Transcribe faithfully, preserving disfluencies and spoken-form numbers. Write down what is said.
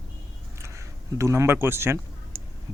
দু নম্বর কোশ্চেন।